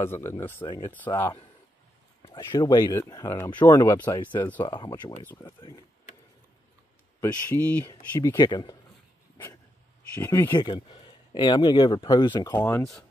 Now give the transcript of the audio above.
Pleasant than this thing. It's I should have weighed it. I don't know. I'm sure on the website it says how much it weighs. Look at that thing. But she be kicking. She be kicking. And I'm going to go over pros and cons.